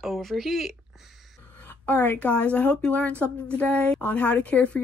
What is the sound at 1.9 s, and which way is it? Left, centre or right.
Speech, left.